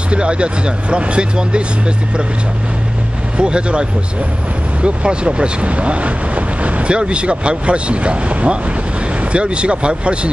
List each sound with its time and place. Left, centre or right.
0.1 s speech: right
3.3 s speech: right
4.8 s speech: right